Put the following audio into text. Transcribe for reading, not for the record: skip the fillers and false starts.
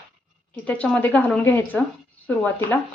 की त्याच्यामध्ये घालून घ्यायचं सुरुवातीला.